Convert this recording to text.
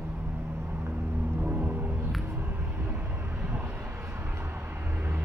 (no speech)